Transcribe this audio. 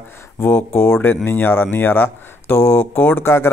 वो कोड नहीं आ रहा। तो कोड का अगर